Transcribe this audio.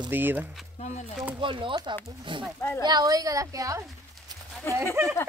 Mordida. Son golosas, pues. Ya oiga las que hablan.